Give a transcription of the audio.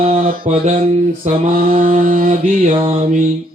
पदं समादियामि।